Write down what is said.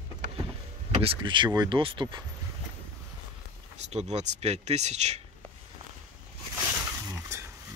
Бесключевой доступ. 125 тысяч. Вот.